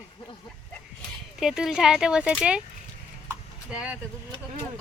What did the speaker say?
তেঁতুল ছাড়াতে বসেছে।